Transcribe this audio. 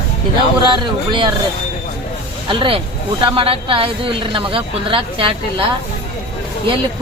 ಇದ ಊರಾರ್ರಿ, ಹುಬ್ಳಿಯಾರ್ರಿ. ಅಲ್ರಿ, ಊಟ ಮಾಡಾಕ ಇದು ಇಲ್ರಿ ನಮಗ, ಕುಂದ್ರಾಕ ಚಾಟ್ ಇಲ್ಲ ಎಲ್ಲಿ.